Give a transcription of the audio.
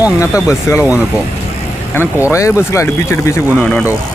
അങ്ങനത്തെ ബസ്സുകൾ പോകുന്നിപ്പോൾ. കാരണം കുറേ ബസ്സുകൾ അടുപ്പിച്ചടുപ്പിച്ച് പോകുന്നുണ്ട് കേട്ടോ.